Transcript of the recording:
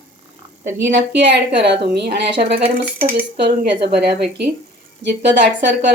तर ही नक्की ॲड करा तुम्ही आणि अशा प्रकारे मस्त विस्क करून घ्यायचं बऱ्यापैकी. जितकं दाटसर.